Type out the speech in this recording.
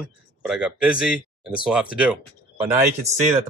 but I got busy and this will have to do. But now you can see that the